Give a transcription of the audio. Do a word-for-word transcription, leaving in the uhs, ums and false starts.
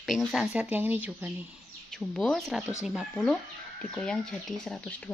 Pink Sunset yang ini juga nih, jumbo seratus lima puluh digoyang jadi seratus dua.